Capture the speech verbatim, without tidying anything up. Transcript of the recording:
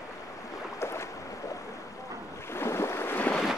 (no speech)